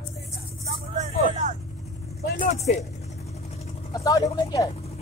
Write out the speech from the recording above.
Oi, Lutze. A saúde como é que é?